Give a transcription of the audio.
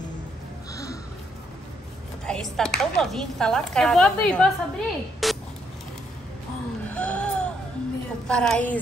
Esse tá tão novinho que tá lacrado. Eu vou abrir, posso abrir? O paraíso.